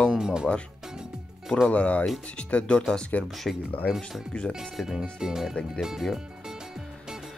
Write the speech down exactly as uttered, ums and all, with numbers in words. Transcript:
Savunma var. Buralara ait işte dört asker bu şekilde ayırmışlar. Güzel, istediğin istediğin yerden gidebiliyor.